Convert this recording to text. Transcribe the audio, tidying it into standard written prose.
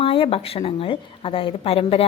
ഭക്ഷണങ്ങൾ, അതായത്.